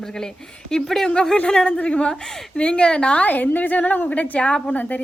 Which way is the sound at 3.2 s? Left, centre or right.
Left.